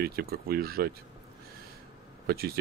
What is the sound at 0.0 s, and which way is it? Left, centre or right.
Speech, right.